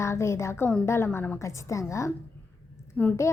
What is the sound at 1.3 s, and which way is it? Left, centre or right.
Speech, left.